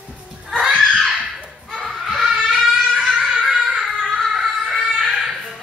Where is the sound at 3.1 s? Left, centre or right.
Centre.